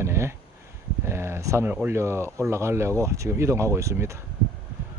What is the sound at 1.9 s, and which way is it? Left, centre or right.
Speech, right.